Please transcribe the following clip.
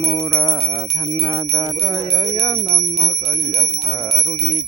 모라 단나다라야야 남마갈약 바로기.